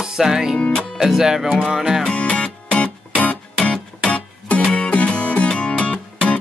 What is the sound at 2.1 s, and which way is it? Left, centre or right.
Music, left.